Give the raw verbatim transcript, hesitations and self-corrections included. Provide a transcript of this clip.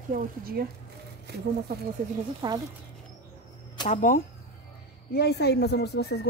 Aqui é outro dia, eu vou mostrar pra vocês o resultado, tá bom? E é isso aí, meus amores, se vocês